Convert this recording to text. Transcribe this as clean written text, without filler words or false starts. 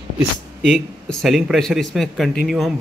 इस एक selling pressure इसमें कंटिन्यू हम।